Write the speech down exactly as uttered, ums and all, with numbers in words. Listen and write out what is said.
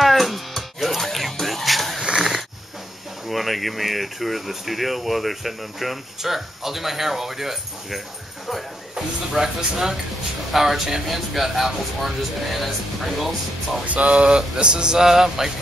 Good. You bitch. You wanna give me a tour of the studio while they're setting up drums? Sure. I'll do my hair while we do it. Okay. Oh, yeah. This is the breakfast nook. Power Champions. We got apples, oranges, bananas, and Pringles. That's all we So this is uh, Mike.